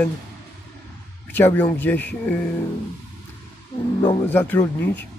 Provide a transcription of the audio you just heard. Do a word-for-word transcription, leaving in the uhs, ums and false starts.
Chciał ją gdzieś no, zatrudnić.